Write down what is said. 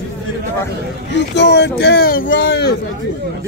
You going down, Ryan.